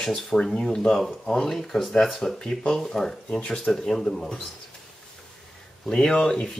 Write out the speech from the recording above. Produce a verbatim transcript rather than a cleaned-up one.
For new love only, because that's what people are interested in the most. Leo, if